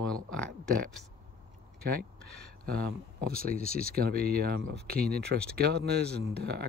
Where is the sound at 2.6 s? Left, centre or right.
Right.